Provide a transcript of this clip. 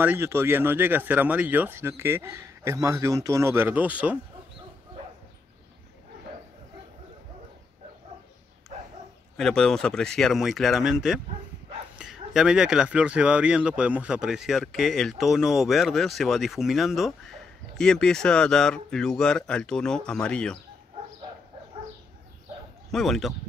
Amarillo todavía no llega a ser amarillo, sino que es más de un tono verdoso. Ahí lo podemos apreciar muy claramente. Y a medida que la flor se va abriendo, podemos apreciar que el tono verde se va difuminando y empieza a dar lugar al tono amarillo. Muy bonito.